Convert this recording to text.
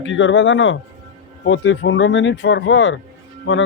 কি করবা জানো? প্রতি 15 মিনিট পর পর মনে।